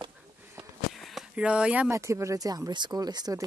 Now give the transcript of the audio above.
र यहाँ माथिबाट चाहिँ हाम्रो स्कुल यस्तो।